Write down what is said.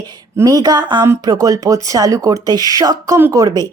Mega আম প্রকল্প চালু করতে সক্ষম করবে।